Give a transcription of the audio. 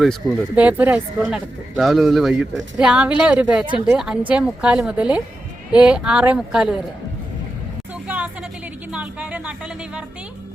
ഹൈസ്കൂളിന്റെ അടുത്ത്. ബേപ്പൂർ ഹൈസ്കൂളിനടുത്ത്. രാവിലെ മുതൽ വൈകിട്ട്? രാവിലെ ഒരു ബാച്ച് ഉണ്ട്, 5:45 മുതൽ 6:45 വരെ. സുഖാസനത്തിലിരിക്കുന്ന ആൾക്കാരെ നട്ടല് നിവർത്തി.